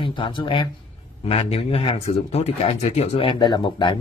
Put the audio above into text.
Thanh toán giúp em. Mà nếu như hàng sử dụng tốt thì các anh giới thiệu giúp em. Đây là mộc đái.